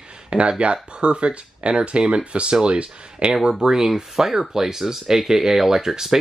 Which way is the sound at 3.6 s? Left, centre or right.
Centre.